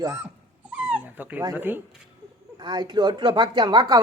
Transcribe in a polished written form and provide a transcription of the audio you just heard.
તકલીફ નથી. આ એટલો ભાગ ત્યાં વાંકા.